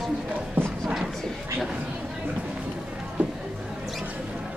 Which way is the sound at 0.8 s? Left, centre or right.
Centre.